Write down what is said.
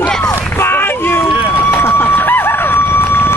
By you!